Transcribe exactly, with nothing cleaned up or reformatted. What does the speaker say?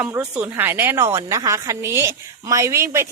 ำรุดสูญหายแน่นอนนะคะ คันนี้ไม่วิ่งไป